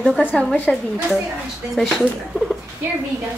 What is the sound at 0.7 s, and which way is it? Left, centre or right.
Speech, centre.